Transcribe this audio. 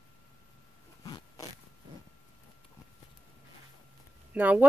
Now what